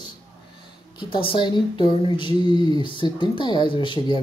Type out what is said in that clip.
Que tá saindo em torno de R$ 70, eu já cheguei a